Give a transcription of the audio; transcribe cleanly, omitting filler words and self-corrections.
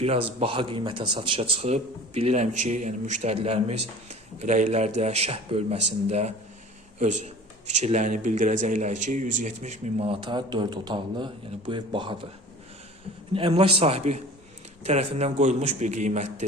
Biraz baha qiymətə satışa çıxıb. Bilirəm ki, yəni müştərilərimiz rəylərdə, şərh bölməsində öz fikirlərini bildirəcəklər ki, 170 min manata 4 otaqlı, yəni bu ev bahadır. Yəni, əmlak sahibi tərəfindən qoyulmuş bir qiymətdir.